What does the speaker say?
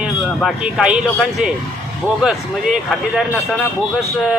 बाकी काही लोकांचे बोगस, म्हणजे खातेदार नसताना बोगस.